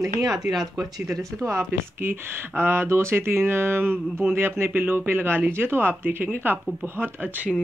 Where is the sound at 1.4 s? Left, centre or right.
Right.